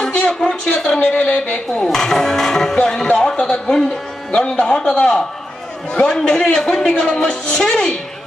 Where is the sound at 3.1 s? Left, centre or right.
Left.